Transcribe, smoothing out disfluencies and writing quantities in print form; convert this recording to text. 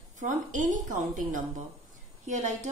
from any counting number. Here